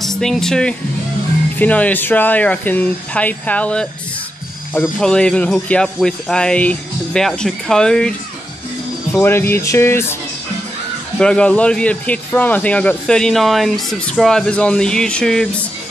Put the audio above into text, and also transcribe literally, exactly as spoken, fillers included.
Thing to. If you're not in Australia, I can PayPal it. I could probably even hook you up with a voucher code for whatever you choose. But I got a lot of you to pick from. I think I got thirty-nine subscribers on the YouTubes.